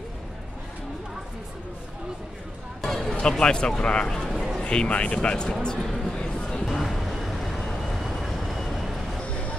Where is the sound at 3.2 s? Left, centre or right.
Centre.